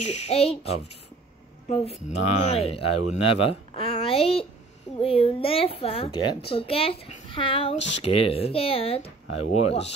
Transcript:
Age of 9. I will never I will never forget how scared scared I was.